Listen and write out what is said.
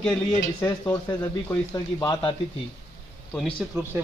के लिए विशेष तौर से जब भी कोई इस तरह की बात आती थी तो निश्चित रूप से।